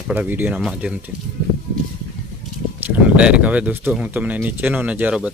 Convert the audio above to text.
આપણા વિડીયોના માધ્યમથી. અને ડાયરેક્ટ હવે દોસ્તો, હું તમને નીચેનો નજારો.